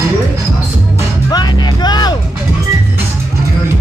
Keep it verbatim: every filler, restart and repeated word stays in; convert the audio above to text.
Vai, negão!